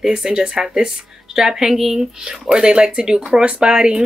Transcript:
This and just have this strap hanging, or they like to do crossbody.